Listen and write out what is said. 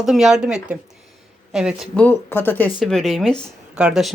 Aldım, yardım ettim. Evet, bu patatesli böreğimiz. Kardeşim.